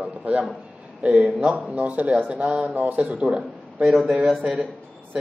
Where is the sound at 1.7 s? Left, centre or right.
Right; by 4.0 s centre.